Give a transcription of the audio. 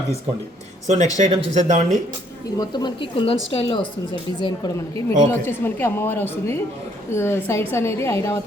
తీసుకోండి. So next item చూసేద్దామండి. ఇది మొత్తం మనకి కుందన్ స్టైల్లో వస్తుంది సార్. డిజైన్ కూడా మనకి మిడిల్ వచ్చేసి మనకి అమ్మవారు వస్తుంది. సైడ్స్ అనేది ఐరావతం.